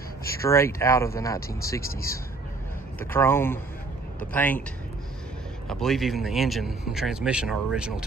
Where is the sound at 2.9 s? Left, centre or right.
Centre.